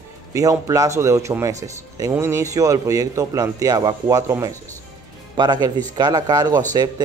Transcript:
Fija un plazo de 8 meses. En un inicio el proyecto planteaba 4 meses para que el fiscal a cargo acepte.